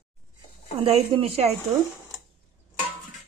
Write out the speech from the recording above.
ಒಂದು 5 ನಿಮಿಷ ಆಯಿತು.